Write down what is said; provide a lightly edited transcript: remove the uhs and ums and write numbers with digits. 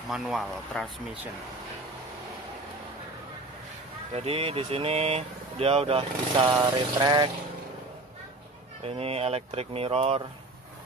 Manual transmission. Jadi di sini dia udah bisa retract. Ini electric mirror.